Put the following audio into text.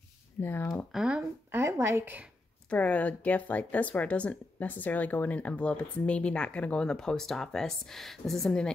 Now, I like for a gift like this where it doesn't necessarily go in an envelope, it's maybe not going to go in the post office. This is something that